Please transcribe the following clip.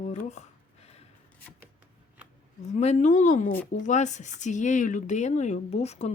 Ворог. В минулому у вас з цією людиною був конфлікт.